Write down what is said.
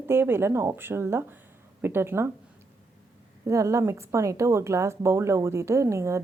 தேவையில்லைன்னு ஆப்ஷனல் தான் விட்டுடலாம். இது நல்லா மிக்ஸ் பண்ணிவிட்டு ஒரு கிளாஸ் பவுலில் ஊற்றிட்டு நீங்கள்.